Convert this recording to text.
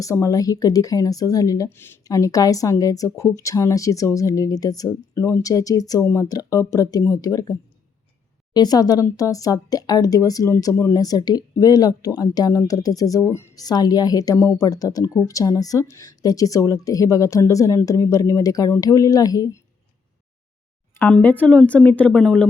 असं मलाही कधी खाईन असं झालेलं. आणि काय सांगायचं, खूप छान अशी चव झालेली त्याचं. लोणच्याची चव मात्र अप्रतिम होती बरं का. हे साधारणतः 7 ते 8 दिवस लोणचं मुरण्यासाठी वेळ लागतो आणि त्यानंतर त्याचं जो साली आहे त्या मऊ पडतात आणि खूप छान असं त्याची चव लागते. हे बघा, थंड झाल्यानंतर मी बरणीमध्ये काढून ठेवलेलं आहे. आंब्याचं लोणचं मी तर बनवलं.